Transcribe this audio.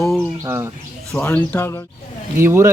ಹಾಂ. ಸೊಂಟ. ಈ ಊರ.